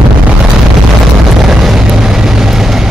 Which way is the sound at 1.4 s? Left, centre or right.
Centre.